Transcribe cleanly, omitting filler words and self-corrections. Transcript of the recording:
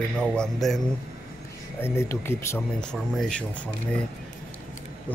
Now and then I need to keep some information for me.